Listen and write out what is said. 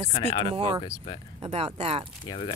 Speak more focus, but about that. Yeah, we got.